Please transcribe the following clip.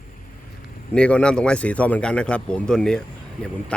นี่ก็น้ำตรงไม้สีทองเหมือนกันนะครับ ผมต้นนี้เนี่ยผมต